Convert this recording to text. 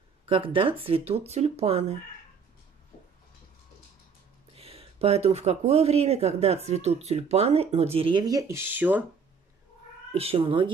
Когда цветут тюльпаны. Поэтому в какое время, когда цветут тюльпаны, но деревья еще многие.